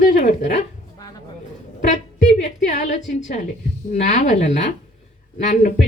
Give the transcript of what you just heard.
సంతోషపడతారా? ప్రతి వ్యక్తి ఆలోచించాలి, నా వలన నన్ను.